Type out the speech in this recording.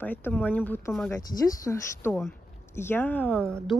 Поэтому они будут помогать. Единственное, что я думаю,